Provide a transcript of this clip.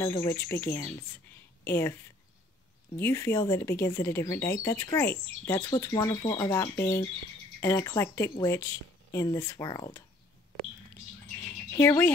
Of the Witch begins. If you feel that it begins at a different date, that's great. That's what's wonderful about being an eclectic witch in this world. Here we